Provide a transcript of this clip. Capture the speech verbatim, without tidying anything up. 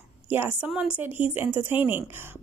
Yeah, someone said he's entertaining.